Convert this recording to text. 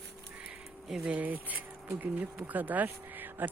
Evet, bugünlük bu kadar.